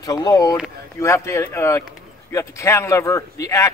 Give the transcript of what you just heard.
To load, you have to cantilever the